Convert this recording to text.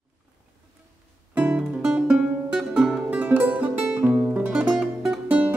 (no speech)